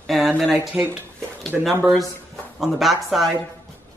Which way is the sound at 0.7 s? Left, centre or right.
Right.